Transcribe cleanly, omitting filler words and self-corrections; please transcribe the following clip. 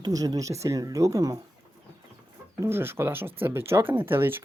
Дуже-дуже сильно любимо. Дуже шкода, що це бичок, а не теличка.